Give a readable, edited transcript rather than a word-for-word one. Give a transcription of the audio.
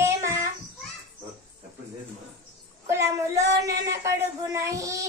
ప్రేమ కులములో ననకడుగునహి.